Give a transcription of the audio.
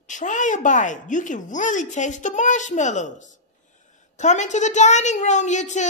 Try a bite. You can really taste the marshmallows. Come into the dining room, you two.